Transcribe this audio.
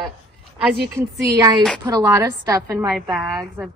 As you can see, I put a lot of stuff in my bags. I've